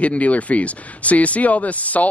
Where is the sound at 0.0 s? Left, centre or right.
Left.